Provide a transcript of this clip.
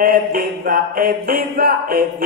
Evviva, evviva, evviva.